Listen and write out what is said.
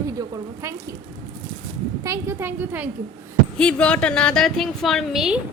Video করবো। Thank you, thank you, thank you, thank you. He brought another thing for me.